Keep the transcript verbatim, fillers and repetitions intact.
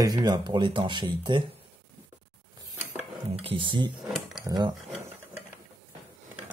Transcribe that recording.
Prévu hein, pour l'étanchéité. Donc ici, voilà.